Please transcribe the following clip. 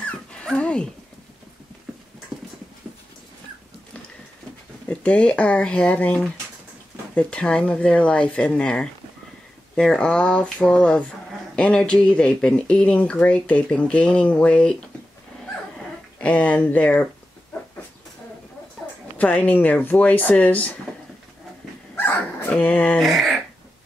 Hi. But they are having the time of their life in there. They're all full of energy. They've been eating great. They've been gaining weight. And they're finding their voices. And